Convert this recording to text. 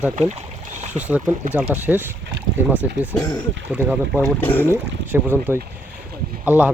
থাকবেন, সুস্থ থাকবেন। এই জালটা শেষ, এই মাছে পেয়েছে। তো দেখা হবে পরবর্তী ভিডিও নিয়ে, সে পর্যন্তই আল্লাহ।